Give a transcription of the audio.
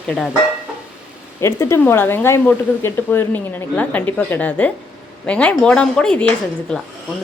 கெடாது. எடுத்துட்டும் போகலாம். வெங்காயம் போட்டுக்கிறது கெட்டு போயிடும் நீங்கள் நினைக்கலாம், கண்டிப்பாக கெடாது. வெங்காயம் போடாமல் கூட இதையே செஞ்சுக்கலாம், ஒன்றும்.